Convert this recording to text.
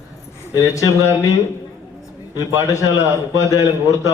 నేను హెచ్ఎం గారిని, ఈ పాఠశాల ఉపాధ్యాయులను కోరుతా.